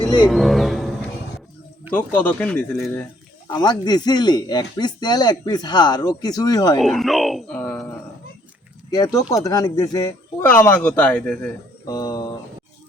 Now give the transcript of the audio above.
তো কতক্ষণ দিছিলি রে? আমাক দিছিলি এক পিস তেল এক পিস হার, ও কিছুই হয় না। কে তো কতখানিক দিছে? ও আমাকে তাই দিয়েছে। ও।